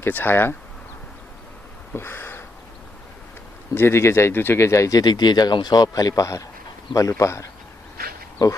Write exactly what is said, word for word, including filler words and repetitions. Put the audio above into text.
ছায়া। উফ, যেদিকে যাই দু চোখে যাই, যেদিক দিয়ে যাগাম সব খালি পাহাড়, বালু পাহাড়। উফ।